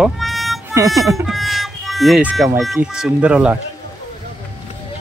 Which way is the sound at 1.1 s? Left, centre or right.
Centre.